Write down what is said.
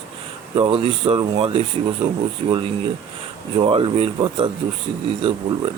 জগদীশ্বর মহাদেব শিবশম্ভু শিবলিঙ্গে জল বেলপাতার দুষ্কৃতি দিতে ভুলবেন।